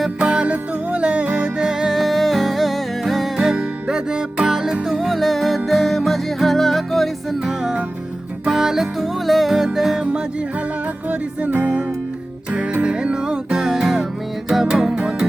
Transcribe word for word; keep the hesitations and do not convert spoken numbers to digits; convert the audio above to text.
পাল তুলে দে, দে দে পাল তুলে দে, মাঝি হেলা করিস না। পাল তুলে দে, মাঝি হেলা করিস না। ছেড়ে দে নৌকায়, আমি যাব।